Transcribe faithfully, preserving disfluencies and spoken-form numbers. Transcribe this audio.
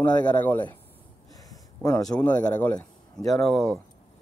Una de caracoles. Bueno, la segunda de caracoles. Ya no.